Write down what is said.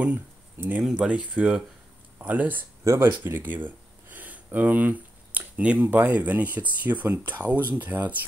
Nehmen, weil ich für alles Hörbeispiele gebe. Nebenbei, wenn ich jetzt hier von 1000 Hertz